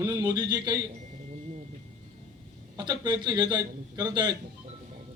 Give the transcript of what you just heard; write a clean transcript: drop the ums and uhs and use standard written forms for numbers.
म्हणून मोदीजी काही अथक प्रयत्न घेत आहेत, करत आहेत.